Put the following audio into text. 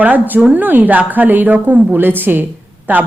করার জন্যই রাখাল এইরকম বলেছে। তা।